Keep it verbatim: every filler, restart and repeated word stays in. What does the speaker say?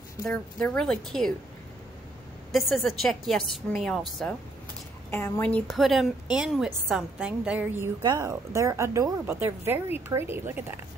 They're, they're really cute. This is a check yes for me also. And when you put them in with something, there you go. They're adorable. They're very pretty. Look at that.